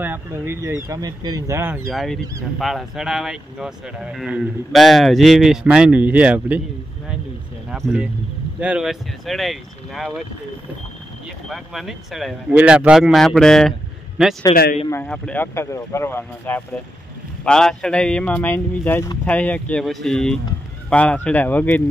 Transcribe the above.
આપણો video comment કરીને જણાવજો, આવી રીતના પાળા ચડાવાય કે ન ચડાવાય. જી 20 માંડવી છે આપણી. માંડવી છે અને આપણે દર વર્ષે ચડાવી છે ને આ વર્ષે એક ભાગમાં નહીં ચડાવ્યા. ઓલા ભાગમાં આપણે નથી ચડાવી, એમાં આપણે અખતરો કરવાનો છે. આપણે પાળા ચડાવી એમાં માંડવી જાજી થાય છે કે પછી પાળા ચડાવ્યા વગર.